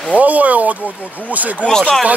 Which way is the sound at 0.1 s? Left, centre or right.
Right.